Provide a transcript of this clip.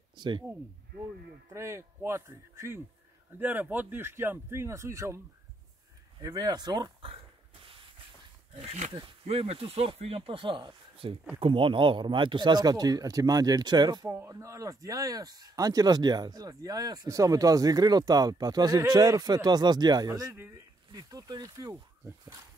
Sì. Un, doi, trê, cuatri, cinc. And jere vot, 10 cjamps fin a sù insom. E vea sorc. Jo ai metût sorc fin al passât. Sì. E cumò no, ormai tu sâs che al ti mangje il cerf. E dopo, no, las gjaias. Ancje las gjaias. E las gjaias. Insome, tu âs il grillo talpa, tu âs il cerf e tu âs las gjaias. Al è di tutto e di più. Sì, sì.